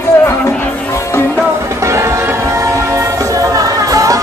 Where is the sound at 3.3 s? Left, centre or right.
Right.